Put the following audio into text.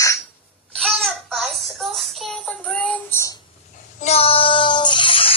Can a bicycle scare the bridge? No.